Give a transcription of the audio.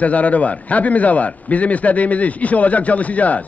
Zararı var. Hepimize var. Bizim istediğimiz iş, iş olacak çalışacağız.